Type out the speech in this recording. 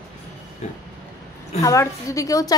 আবার যদি কেউ চায়।